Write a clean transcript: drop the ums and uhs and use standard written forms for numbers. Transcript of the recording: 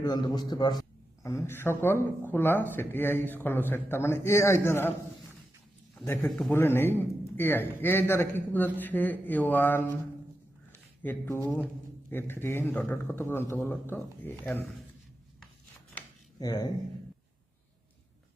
পর্যন্ত বুঝতে পারছো? মানে সকল খোলা set, AI is closed set. তার মানে এআই দ্বারা, দেখো একটু বলে নেই, এআই দ্বারা কি কি বোঝাচ্ছে? A1, A2, A3 dot dot কত পর্যন্ত বলো তো? AN। AI.